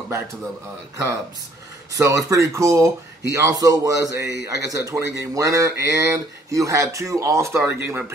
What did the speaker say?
Back to the Cubs. So it's pretty cool. He also was a, like I said, 20-game winner, and he had two All-Star game.